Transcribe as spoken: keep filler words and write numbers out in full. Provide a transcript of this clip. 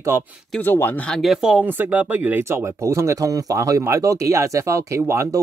個叫做雲限嘅方式啦，不如你作為普通嘅通販，可以買多幾廿隻翻屋企玩都。